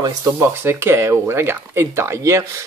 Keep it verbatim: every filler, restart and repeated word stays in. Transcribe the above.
In sto box che è, oh raga, e dai.